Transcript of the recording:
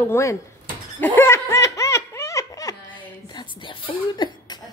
When? Nice. That's their food.